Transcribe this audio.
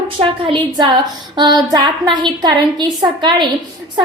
वृक्षाखाली जात नाहीत, कारण की सकाळी.